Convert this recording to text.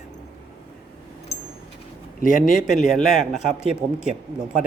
เหรียญนี้เป็นเหรียญแรกนะครับ ที่ผมเก็บหลวงพ่อ